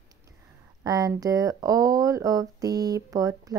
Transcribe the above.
And all of the pot